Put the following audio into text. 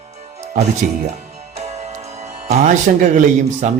അത് ചെയ്യുക. ആശങ്കകളെയും.